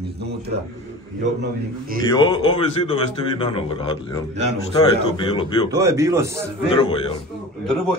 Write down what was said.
Iznutra i obnovim. I ove zidove ste vi nanovo radili, jel? Šta je tu bilo? To je bilo sve drvo, jel? Drvo.